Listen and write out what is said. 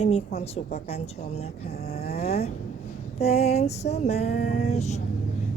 มีความสุขกับการชมนะคะ Thanks so much.